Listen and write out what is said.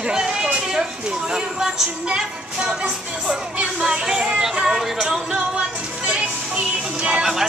Dito.